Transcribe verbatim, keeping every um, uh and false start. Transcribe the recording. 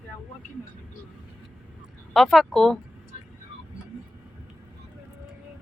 They are working on the road. Ọfako.